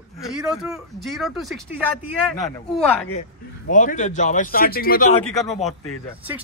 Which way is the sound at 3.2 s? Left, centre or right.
Left.